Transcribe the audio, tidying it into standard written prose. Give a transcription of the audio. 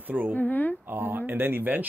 through, and then eventually.